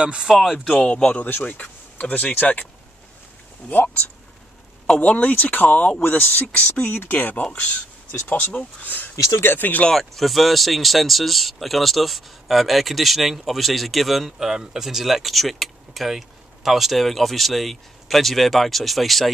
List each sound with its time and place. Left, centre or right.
0.0 s speech: centre
0.3 s speech: centre
0.7 s speech: left
3.6 s speech: left
9.9 s speech: centre